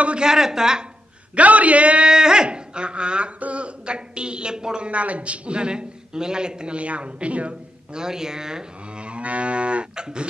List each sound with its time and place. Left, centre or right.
0.2 s speech: centre
1.3 s a man's voice: right
2.0 s a man's voice: centre
4.8 s a man's voice: right
7.9 s speech: centre
9.0 s a man's voice: right